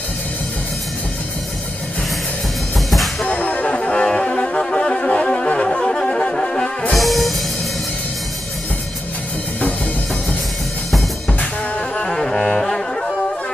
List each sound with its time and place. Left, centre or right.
2.9 s music: centre
3.3 s music: left
3.9 s music: left
6.9 s music: centre
12.0 s music: centre